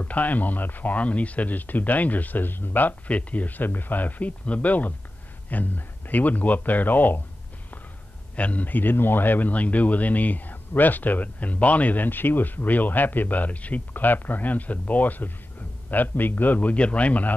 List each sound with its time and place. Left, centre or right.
0.0 s a man's voice: left
8.4 s a man's voice: left